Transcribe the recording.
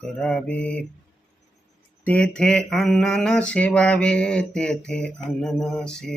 करावे. तेथे अन्न न सेवावे, तेथे अन्न न.